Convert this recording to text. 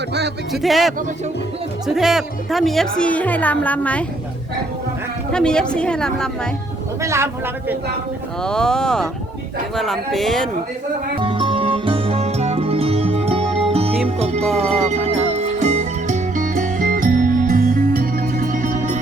สุเทพ สุเทพ ถ้ามี FC ให้ลำลำไหม ถ้ามี FC ให้ลำลำไหม ผมไม่ลามผมลามไม่เป็น อ๋อเรียกว่าลำเป็น ทีมกกอกนะคะ